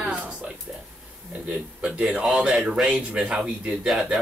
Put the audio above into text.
It's like that. And then, but then all that arrangement, how he did that, that.